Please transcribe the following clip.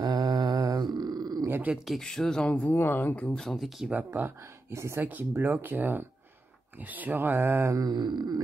Il y a peut-être quelque chose en vous, hein, que vous sentez qui ne va pas. Et c'est ça qui bloque sur